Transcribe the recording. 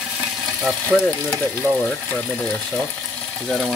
I'll put it a little bit lower for a minute or so because I don't want